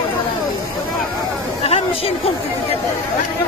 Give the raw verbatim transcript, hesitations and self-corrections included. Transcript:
اهم شيء انكم.